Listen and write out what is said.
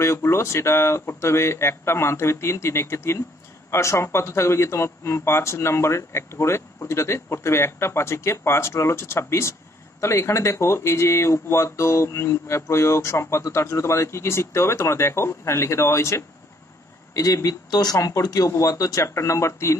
প্রয়োগগুলো সেটা করতে হবে একটা, মান থাকবে 3, 3 1 3। আর সম্পাদ্য থাকবে গিয়ে তোমার 5 নম্বরের একটা করে প্রতিটাতে করতে হবে একটা, 5 1 5, টোটাল হচ্ছে 26। তাহলে এখানে দেখো এই যে উপপাদ্য প্রয়োগ সম্পাদ্য, তার জন্য তোমাদের কি কি শিখতে হবে তোমরা দেখো, এখানে লিখে দেওয়া হয়েছে। এই যে বৃত্ত সম্পর্কীয় উপপাদ্য চ্যাপ্টার নাম্বার 3।